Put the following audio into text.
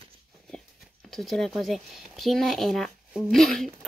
Tutte le cose. Prima era un